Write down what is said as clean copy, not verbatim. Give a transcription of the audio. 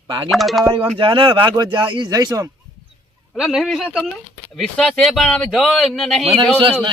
ભાગી નાખવા વાળી આમ જા ને, વાઘ જા ઈ જઈશ આમ. એટલે નહીં વિશ્વાસ તમને? વિશ્વાસ છે પણ અમે જો એમને નહીં. મને વિશ્વાસ.